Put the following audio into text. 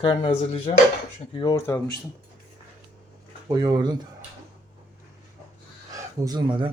Makarna hazırlayacağım. Çünkü yoğurt almıştım. O yoğurdun bozulmadan.